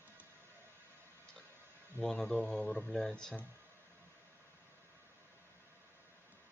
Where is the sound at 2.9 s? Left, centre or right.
Centre.